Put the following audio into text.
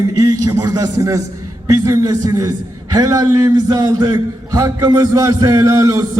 İyi ki buradasınız, bizimlesiniz. Helalliğimizi aldık. Hakkımız varsa helal olsun.